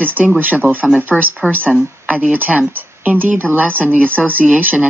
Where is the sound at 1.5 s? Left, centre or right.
Right.